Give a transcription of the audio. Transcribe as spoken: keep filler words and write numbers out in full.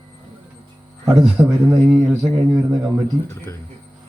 അടുത്ത വരുന്ന, ഇനി ഇലക്ഷൻ കഴിഞ്ഞ് വരുന്ന കമ്മിറ്റി.